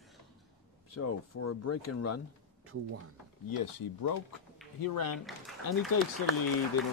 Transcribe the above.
So for a break and run. 2-1. Yes, he broke, he ran, and he takes the lead in.